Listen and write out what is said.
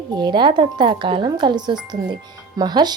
ఏడాదంతా కాలం కలిసొస్తుంది. మహర్షి.